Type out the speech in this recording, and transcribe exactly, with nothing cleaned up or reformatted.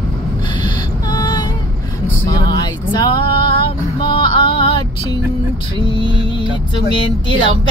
Mai cham ma a thing tri chungin ti lam.